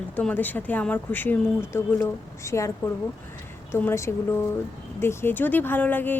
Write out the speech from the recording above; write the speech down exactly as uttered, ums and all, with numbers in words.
তোমাদের সাথে আমার খুশির মুহূর্তগুলো শেয়ার করব। তোমরা সেগুলো দেখে যদি ভালো লাগে।